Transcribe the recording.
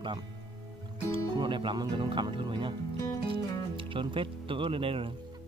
Lắm. Không nó đẹp lắm mọi người thông cảm cho Sơn với nha. Sơn phết tương ớt lên đây rồi.